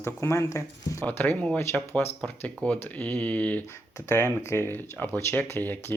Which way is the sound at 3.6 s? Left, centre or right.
Left.